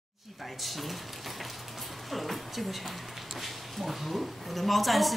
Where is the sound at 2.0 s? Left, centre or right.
Centre.